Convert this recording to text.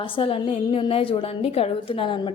వాసాలన్నీ ఎన్ని ఉన్నాయో చూడండి, కడుగుతున్నాను అనమాట.